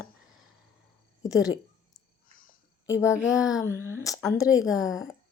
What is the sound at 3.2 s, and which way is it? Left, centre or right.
Speech, centre.